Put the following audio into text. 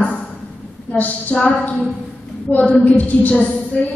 Нащадків, подумки в ті часи.